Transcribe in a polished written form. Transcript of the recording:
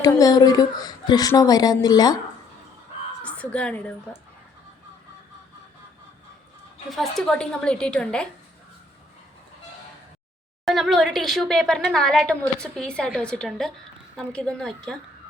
വേറൊരു പ്രശ്നവും വരുന്നില്ല. സുഖമാണ് ഇടുമ്പോൾ. ഫസ്റ്റ് കോട്ടിങ് നമ്മൾ ഇട്ടിട്ടുണ്ട്. അപ്പോൾ നമ്മൾ ഒരു ടിഷ്യൂ പേപ്പറിനെ നാലായിട്ട് മുറിച്ച് പീസായിട്ട് വെച്ചിട്ടുണ്ട്. നമുക്കിതൊന്ന് വയ്ക്കാം.